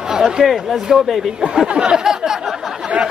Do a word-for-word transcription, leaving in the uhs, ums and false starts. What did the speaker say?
Okay, let's go, baby.